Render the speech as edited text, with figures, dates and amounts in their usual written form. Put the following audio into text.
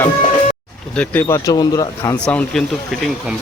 তো দেখতেই পাচ্ছ বন্ধুরা, খান সাউন্ড কিন্তু ফিটিং কমপ্লিট।